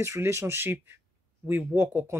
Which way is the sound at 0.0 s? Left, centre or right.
Right.